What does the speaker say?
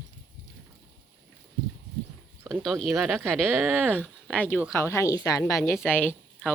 ฝนตกอีกแล้วเด้อค่ะเด้อพายุเข้าทางอีสานบ้านยายใสเขา